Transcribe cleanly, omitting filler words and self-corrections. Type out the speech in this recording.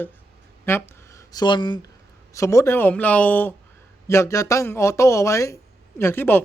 นะครับ ส่วน สมมุตินะผมเรา อยากจะตั้ง auto เอาไว้ อย่างที่บอก